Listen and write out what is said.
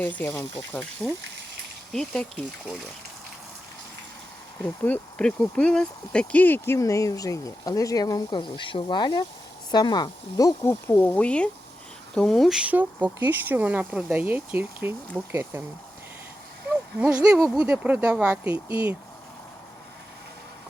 Я вам покажу і такий колір. Прикупила такі, які в неї вже є. Але ж я вам кажу, що Валя сама докуповує, тому що поки що вона продає тільки букетами. Ну, можливо, буде продавати і.